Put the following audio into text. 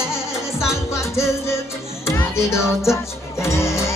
Alpha tell them, daddy don't touch me.